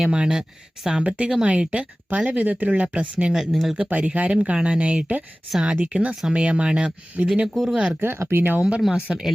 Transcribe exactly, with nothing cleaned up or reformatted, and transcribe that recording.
സമയമാണ്. സാമ്പത്തികമായിട്ട് പല വിധത്തിലുള്ള പ്രശ്നങ്ങൾ നിങ്ങൾക്ക് പരിഹാരം കാണാനായിട്ട് സാധിക്കുന്ന സമയമാണ് മിഥുനക്കൂറുകാർക്ക്. അപ്പോൾ ഈ നവംബർ മാസം.